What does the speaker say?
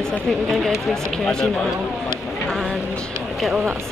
So I think we're going to go through security now and get all that.